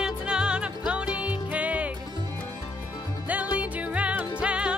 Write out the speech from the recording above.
Dancing on a pony keg. They'll lead you round town.